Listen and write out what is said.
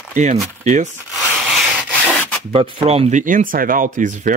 in is, but from the inside out is very